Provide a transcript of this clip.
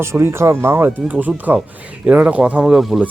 শরীর খারাপ না হয় তুমি কি ওষুধ খাও, এরকম একটা কথা আমাকে বলেছে।